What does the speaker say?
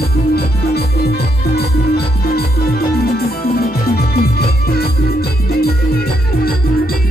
(no speech)